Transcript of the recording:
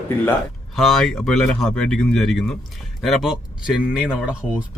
ഇല്ല. ഹായ്, അപ്പോൾ എല്ലാവരും ഹാപ്പി ആയിട്ടിരിക്കുന്നു വിചാരിക്കുന്നു. ഞാനപ്പോൾ ചെന്നൈ നമ്മുടെ ഹോസ്പിറ്റൽ.